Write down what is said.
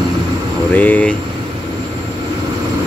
Hore.